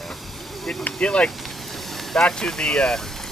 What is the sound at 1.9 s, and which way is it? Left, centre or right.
Vehicle, centre.